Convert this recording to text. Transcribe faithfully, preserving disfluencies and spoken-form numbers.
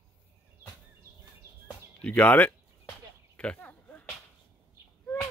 You got it? Yeah. Okay.